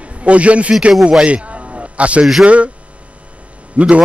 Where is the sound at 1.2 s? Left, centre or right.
Right.